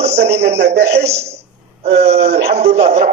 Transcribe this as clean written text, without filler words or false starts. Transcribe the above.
استنينا النتائج. الحمد لله. ضرب.